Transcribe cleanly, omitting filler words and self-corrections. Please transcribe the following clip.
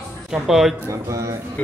乾杯。乾杯。